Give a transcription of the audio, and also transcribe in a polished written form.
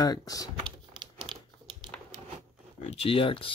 X. Or GX.